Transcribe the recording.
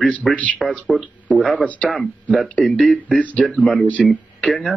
His British passport. We have a stamp that indeed this gentleman was in Kenya.